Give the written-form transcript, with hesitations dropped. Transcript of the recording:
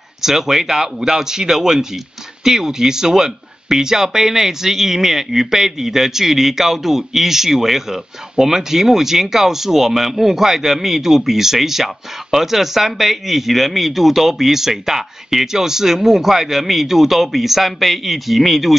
则回答5到7的问题。第五题是问比较杯内之液面与杯底的距离高度依序为何？我们题目已经告诉我们，木块的密度比水小，而这三杯液体的密度都比水大，也就是木块的密度都比三杯液体密度。